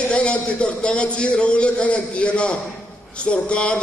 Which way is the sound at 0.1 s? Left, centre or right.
Centre.